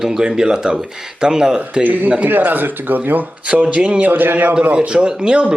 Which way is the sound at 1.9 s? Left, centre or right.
Right.